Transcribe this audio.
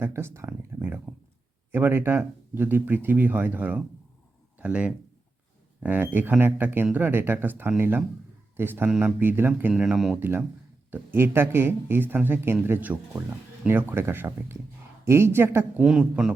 একটা স্থান নিলাম এরকম। এবার এটা যদি পৃথিবী হয় ধরো, তাহলে এখানে একটা কেন্দ্র আর এটা একটা স্থান নিলাম, তো এই স্থানের নাম পি দিলাম, কেন্দ্রের নাম ও দিলাম। তো এটাকে এই স্থানের সঙ্গে কেন্দ্রে যোগ করলাম নিরক্ষরেখার সাপেক্ষে। এই যে একটা কোণ উৎপন্ন।